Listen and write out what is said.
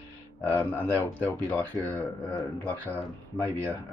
And there'll be like maybe a